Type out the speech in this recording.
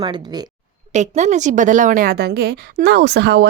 ಮಾಡಿದ್ವಿ. ಟೆಕ್ನಾಲಜಿ ಬದಲಾವಣೆ ಆದಂಗೆ ನಾವು ಸಹ.